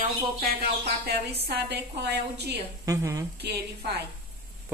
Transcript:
Eu vou pegar o papel e saber qual é o dia que ele vai.